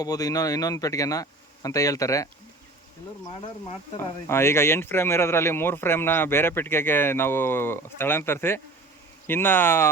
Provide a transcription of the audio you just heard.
ಇನ್ನೊಂದು ಪೆಟ್ಟಿಗೆನ ಅಂತ ಹೇಳ್ತಾರೆ. ಕೆಲವ್ರು ಮಾಡೋರು ಮಾಡ್ತಾರೆ ಆ ರೀತಿ. ಈಗ 8 ಫ್ರೇಮ್ ಇರೋದ್ರಲ್ಲಿ 3 ಫ್ರೇಮ್ನ ಬೇರೆ ಪೆಟ್ಟಿಗೆಗೆ ನಾವು ಸ್ಥಳಾಂತರಿಸಿ ಇನ್ನು.